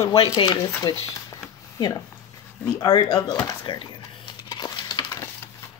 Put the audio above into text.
White pages, which, you know, the art of The Last Guardian.